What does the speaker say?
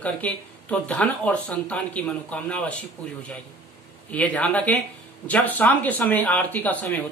करके, तो धन और संतान की मनोकामना अवश्य पूरी हो जाएगी। ये ध्यान रखें, जब शाम के समय आरती का समय होता।